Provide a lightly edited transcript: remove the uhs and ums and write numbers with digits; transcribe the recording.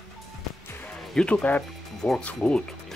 YouTube app works good.